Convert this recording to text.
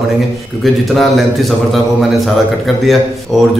पड़ेंगे, क्योंकि जितना लेंथी सफ़र था वो मैंने सारा कट कर दिया है। और।